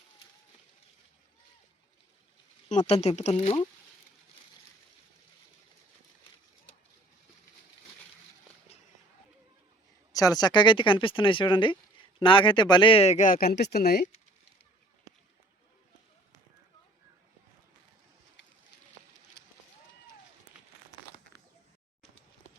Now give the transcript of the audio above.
మొత్తం తెంపుతున్నాను. చాలా చక్కగా అయితే కనిపిస్తున్నాయి చూడండి. నాకైతే భలేగా కనిపిస్తున్నాయి.